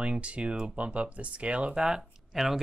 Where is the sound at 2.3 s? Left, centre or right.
Centre.